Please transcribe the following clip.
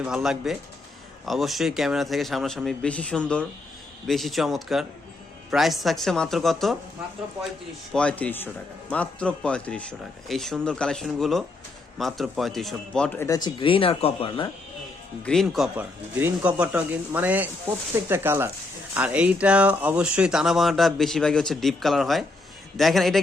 ভালো লাগবে অবশ্যই। ক্যামেরা থেকে সামনাসামনি বেশি সুন্দর, বেশি চমৎকার। প্রাইস থাকছে মাত্র কত? মাত্র 3500। 3500 টাকা, মাত্র 3500 টাকা। এই সুন্দর কালেকশনগুলো মাত্র 3500। বট এটা হচ্ছে গ্রিন আর কপার না? Green copper, green কপারটাও কিন্তু মানে প্রত্যেকটা কালার। আর এইটা অবশ্যই টানা বানাটা বেশিরভাগই হচ্ছে ডিপ কালার হয়। দেখেন এটা।